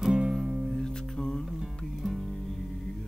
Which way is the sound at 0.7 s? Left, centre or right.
Centre.